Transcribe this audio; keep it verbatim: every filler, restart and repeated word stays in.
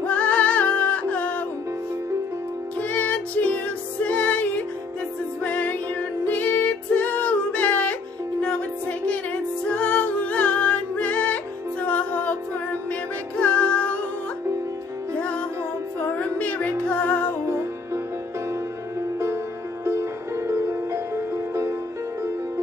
Whoa, can't you see this is where you need to be? You know it's taking its toll on me, so I hope for a miracle. Yeah, I hope for a miracle.